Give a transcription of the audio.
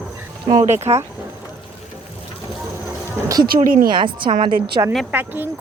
মৌরেখা খিচুড়ি নিয়ে আসছে আমাদের জন্যে প্যাকিং।